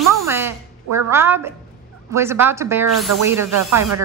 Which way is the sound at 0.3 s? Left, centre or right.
Centre.